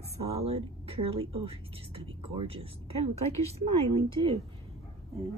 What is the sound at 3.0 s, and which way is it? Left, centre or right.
Speech, right.